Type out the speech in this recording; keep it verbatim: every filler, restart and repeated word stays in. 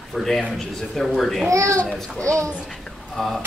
for damages, if there were damages, and that's questionable. Uh,